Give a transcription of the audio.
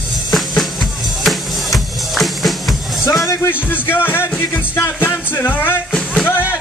So I think we should just go ahead and you can stop dancing, all right? Go ahead.